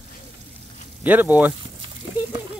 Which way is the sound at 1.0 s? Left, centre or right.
Centre.